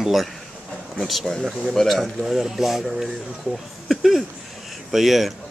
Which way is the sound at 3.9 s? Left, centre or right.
Centre.